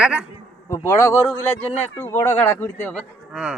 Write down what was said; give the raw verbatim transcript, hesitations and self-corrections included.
ও বড় গরুগুলার জন্য একটু বড় গাড়া খুঁড়তে হবে। হ্যাঁ।